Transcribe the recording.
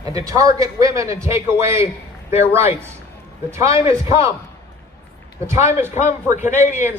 And to target women and take away their rights. The time has come. The time has come for Canadians.